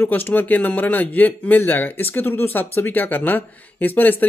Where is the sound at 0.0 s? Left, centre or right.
Left.